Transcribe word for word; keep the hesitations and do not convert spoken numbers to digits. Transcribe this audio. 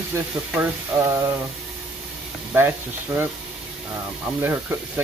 This is the first uh, batch of shrimp. Um, I'm gonna let her cook the second.